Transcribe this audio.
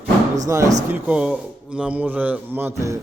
Не знаю, скільки вона може мати.